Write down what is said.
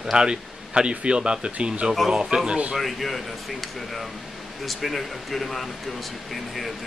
How do you feel about the team's overall fitness? Overall, very good. I think that there's been a good amount of girls who've been here.